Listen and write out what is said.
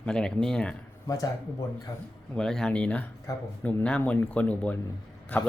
มาจากไหนครับเนี่ย มาจากอุบลครับ อุบลราชธานีเนอะ ครับผม หนุ่มหน้ามนคนอุบลขับ